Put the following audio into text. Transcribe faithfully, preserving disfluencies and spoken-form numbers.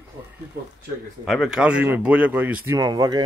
Типот, чекај се. Ајбе, кажи ми боле кога ги снимам вака.